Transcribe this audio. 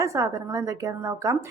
സാധനങ്ങൾ എന്തൊക്കെയാണെന്ന് നോക്കാം.